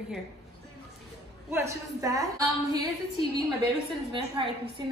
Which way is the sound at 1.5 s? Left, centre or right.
Centre.